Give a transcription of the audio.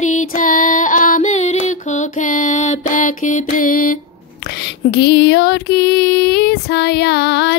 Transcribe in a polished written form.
ተአምር ኮከብ በክብር። ጊዮርጊስ ኃያል።